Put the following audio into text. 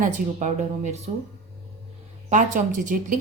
જીરું પાવડર ઉમેરશું. 5 ચમચી જેટલી.